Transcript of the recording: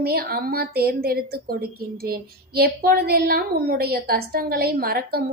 அம்மா தேர்ந்தெடுத்து கொடுக்கின்றேன். எப்பொழுதெல்லாம் உன்னுடைய கஷ்டங்களை மறக்க.